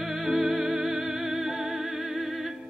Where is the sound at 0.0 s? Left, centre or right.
Centre.